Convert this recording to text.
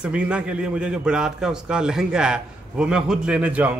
समीना के लिए मुझे जो बारात का उसका लहंगा है वो मैं खुद लेने जाऊँ।